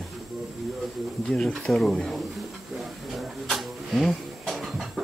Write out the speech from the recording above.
Где же второй?